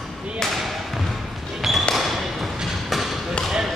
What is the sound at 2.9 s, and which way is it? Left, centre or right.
Basketball bounce, centre.